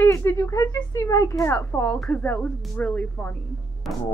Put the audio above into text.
Wait, did you guys just see my cat fall? Because that was really funny.